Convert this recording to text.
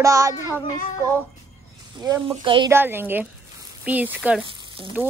आज हम इसको ये मकई डालेंगे पीस कर। दूध।